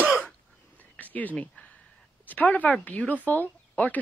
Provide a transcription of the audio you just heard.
Excuse me. It's part of our beautiful